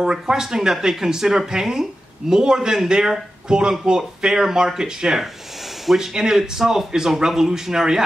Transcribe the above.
Requesting that they consider paying more than their quote-unquote fair market share, which in itself is a revolutionary act.